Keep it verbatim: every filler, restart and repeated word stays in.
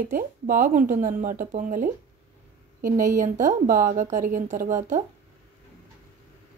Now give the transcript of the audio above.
అయితే బాగుంటుందన్నమాట పొంగలి. ఈ నెయ్యి అంతా బాగా కరిగిన తర్వాత.